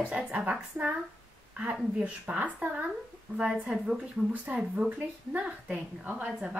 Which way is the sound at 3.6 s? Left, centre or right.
Centre.